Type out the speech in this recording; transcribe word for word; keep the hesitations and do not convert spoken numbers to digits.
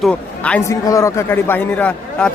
তো আইন শৃঙ্খলা রক্ষাকারী বাহিনীরা।